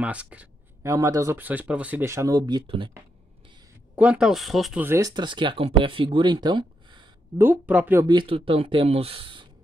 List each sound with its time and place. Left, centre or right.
0.0 s speech: centre; by 2.9 s right
3.9 s speech: centre
7.4 s speech: centre